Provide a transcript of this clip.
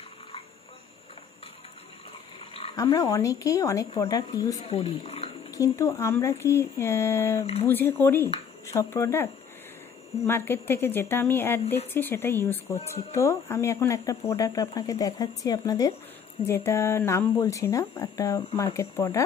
আমরা অনেকেই অনেক প্রোডাক্ট ইউজ করি, কিন্তু আমরা কি বুঝে করি সব প্রোডাক্ট? মার্কেট থেকে যেটা আমি অ্যাড দেখছি সেটা ইউজ করছি। তো আমি এখন একটা প্রোডাক্ট আপনাকে দেখাচ্ছি আপনাদের, যেটা নাম বলছি না, একটা মার্কেট প্রোডাক্ট।